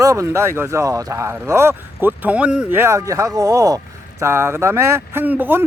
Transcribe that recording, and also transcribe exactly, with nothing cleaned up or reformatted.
본다 이거죠. 자, 그래서 고통은 이야기하고, 자, 그 다음에 행복은.